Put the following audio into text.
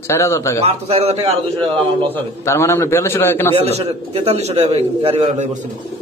4000 টাকা। মাত্র 4000 টাকা, আরো 200 টাকা আমার লস হবে। তার মানে আমরা 4200 টাকা কেনা ছিল। 4200, 4300 টাকা ভাই গাড়ি ভাড়া লই পড়ছিল।